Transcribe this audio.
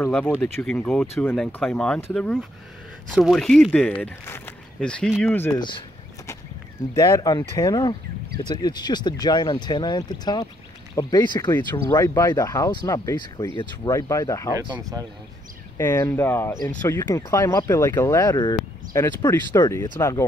Level that you can go to and then climb onto the roof. So what he did is he uses that antenna. It's just a giant antenna at the top, but basically it's right by the house. Not basically, it's right by the house. Yeah, it's on the side of the house. And so you can climb up it like a ladder, and it's pretty sturdy. It's not going.